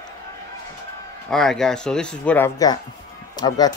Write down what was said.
Alright guys, so this is what I've got. I've got